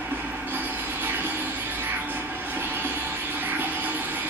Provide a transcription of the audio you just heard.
(no speech)